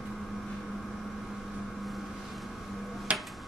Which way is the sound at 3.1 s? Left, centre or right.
Right.